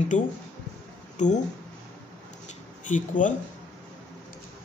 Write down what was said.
Into two equal.